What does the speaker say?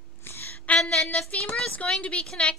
And then the femur is going to be connected.